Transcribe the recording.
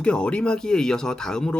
어리마기에 이어서 다음으로